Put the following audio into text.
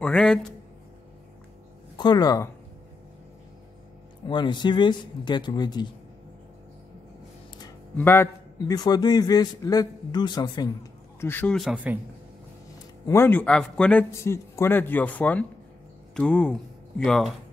Red color. When you see this, get ready. But before doing this, let's do something to show you something. When you have connect your phone to your